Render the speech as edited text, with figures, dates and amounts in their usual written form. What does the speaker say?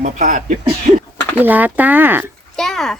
มาพาดอยู่ อีลาต้า จ้า